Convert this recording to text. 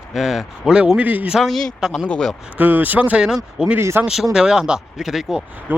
예, 원래 5mm 이상이 딱 맞는 거고요. 그 시방서에는 5mm 이상 시공되어야 한다 이렇게 돼 있고, 요.